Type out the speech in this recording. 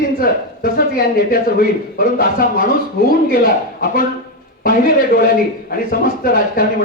तसंच या नेत्याचं होईल. परंतु असा माणूस होऊन गेला, आपण पाहिलेले डोळ्यांनी आणि समस्त राजकारणी.